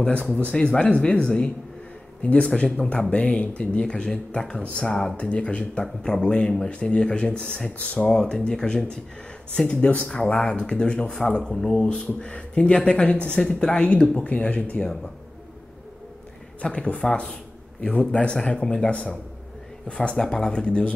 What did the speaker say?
Acontece com vocês várias vezes aí. Tem dias que a gente não está bem, tem dia que a gente está cansado, tem dia que a gente está com problemas, tem dia que a gente se sente só, tem dia que a gente sente Deus calado, que Deus não fala conosco, tem dia até que a gente se sente traído por quem a gente ama. Sabe o que é que eu faço? Eu vou dar essa recomendação. Eu faço da palavra de Deus.